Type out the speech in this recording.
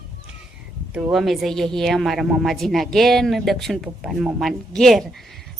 તો અમે જઈએ છીએ અમારા મામાજીના ઘેર ને દક્ષિણ પપ્પાના મમ્માના ઘેર.